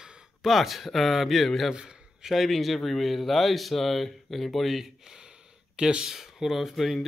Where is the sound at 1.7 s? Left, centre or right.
Centre.